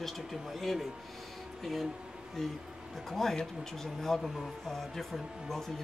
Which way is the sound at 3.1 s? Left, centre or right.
Centre.